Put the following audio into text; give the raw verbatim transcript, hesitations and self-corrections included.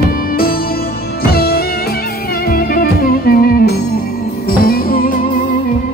(no speech)